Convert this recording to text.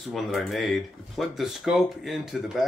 This is one that I made. You plug the scope into the back.